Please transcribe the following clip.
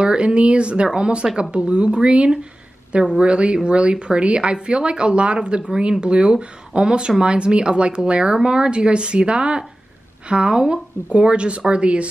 In these, they're almost like a blue green. They're really, really pretty. I feel like a lot of the green blue almost reminds me of like Larimar. Do you guys see that? How gorgeous are these?